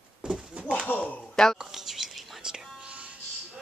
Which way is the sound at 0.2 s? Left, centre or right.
Centre.